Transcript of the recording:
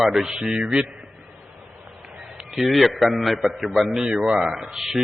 ว่าโดยชีวิต ที่เรียกกันในปัจจุบันนี้ว่าชี